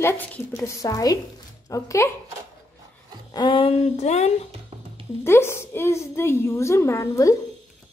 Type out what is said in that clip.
Let's keep it aside. Okay, and then this is the user manual.